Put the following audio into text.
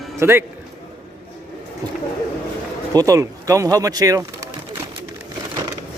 Sadiq. Putol. Come, how much here?